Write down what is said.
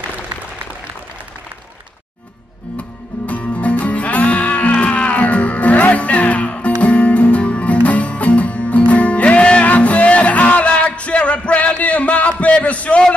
Right now. Yeah, I said I like cherry brandy, and my baby sure.